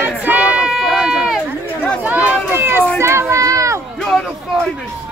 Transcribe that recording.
You're the finest. You're the finest.